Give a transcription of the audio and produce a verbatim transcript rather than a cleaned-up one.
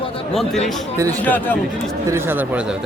মন তিরিশ। তিরিশ, তিরিশ হাজার পড়ে যাবে।